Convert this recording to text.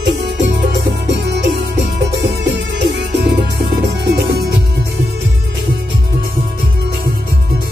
(no speech)